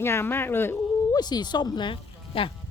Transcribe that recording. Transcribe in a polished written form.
งามมากเลยอู้ยสีส้มนะจ้ะ